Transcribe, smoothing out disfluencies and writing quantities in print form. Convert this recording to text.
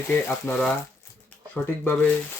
আপনারা সঠিকভাবে।